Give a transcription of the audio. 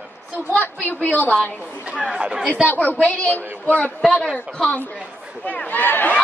So what we realize is that we're waiting for a better Congress.